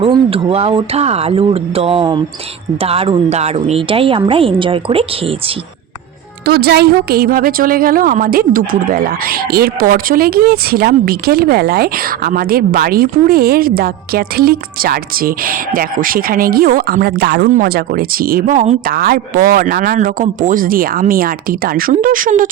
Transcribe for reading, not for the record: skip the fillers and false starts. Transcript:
ধোয়া ওঠা আলুর দম, দারুণ দারুণ, এইটাই আমরা এনজয় করে খেয়েছি। তো যাই হোক, এইভাবে চলে গেল আমাদের দুপুরবেলা। এরপর চলে গিয়েছিলাম বিকেলবেলায় আমাদের বারুইপুরের the Catholic চার্চে। দেখো, সেখানে গিয়েও আমরা দারুণ মজা করেছি এবং তারপর নানান রকম পোজ দিয়ে আমি আর তিতান সুন্দর সুন্দর।